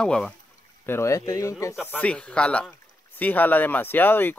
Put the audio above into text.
Agua, va. Pero este dicen que sí jala demasiado y